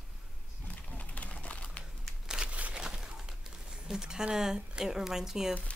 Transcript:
It reminds me of